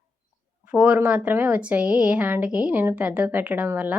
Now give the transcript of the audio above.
4 మాత్రమే వచ్చాయి ఈ హ్యాండ్కి, నేను పెద్దవి పెట్టడం వల్ల.